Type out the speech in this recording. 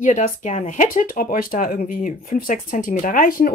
ihr das gerne hättet, ob euch da irgendwie 5, 6 Zentimeter reichen.